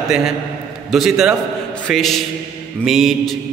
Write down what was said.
हैं। दूसरी तरफ फिश, मीट,